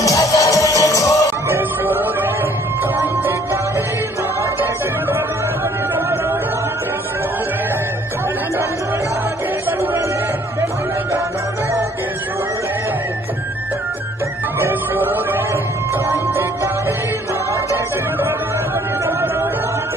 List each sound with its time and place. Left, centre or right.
0.0 s music: left
1.5 s music: right
9.7 s chatter: right
14.6 s music: right